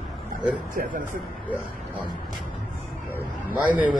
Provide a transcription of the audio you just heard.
Ready? Yeah. My name